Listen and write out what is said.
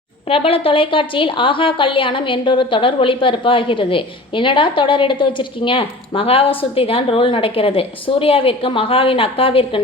பிரபல தொலைக்காட்சியில் ஆஹா கல்யாணம் என்றொரு தொடர் ஒளிபரப்பாகிறது. என்னடா தொடர் எடுத்து வச்சிருக்கீங்க? மகாவை சுற்றி தான் ரோல் நடக்கிறது. சூர்யாவிற்கும் மகாவின் அக்காவிற்கும்.